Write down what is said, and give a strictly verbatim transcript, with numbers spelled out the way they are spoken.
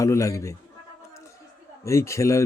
ভালো লাগবে। এই খেলার।